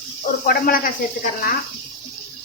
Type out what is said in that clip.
ஒரு குடமிளகாய் சேர்த்துக்கலாம்.